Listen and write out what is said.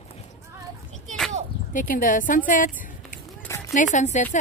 Taking the sunset. Nice sunset.